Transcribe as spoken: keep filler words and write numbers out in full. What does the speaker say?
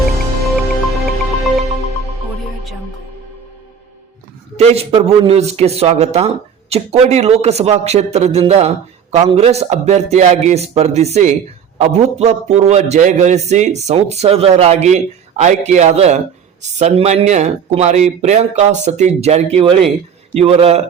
Audio Jungle. Tej ಪ್ರಭು ನ್ಯೂಸ್ಗೆ ಸ್ವಾಗತ. ಚಿಕ್ಕೋಡಿ ಲೋಕಸಭಾ ಕ್ಷೇತ್ರದಿಂದ ಕಾಂಗ್ರೆಸ್ ಅಭ್ಯರ್ಥಿಯಾಗಿ ಸ್ಪರ್ಧಿಸಿ ಅಭೂತಪೂರ್ವ ಜಯಗಳಿಸಿ ಸಂಸದರಾಗಿ ಆಯ್ಕೆಯಾದ ಸನ್ಮಾನ್ಯ ಕುಮಾರಿ ಪ್ರಿಯಾಂಕಾ ಸತೀಶ್ ಜಾರಕಿಹೊಳಿ ಇವರ.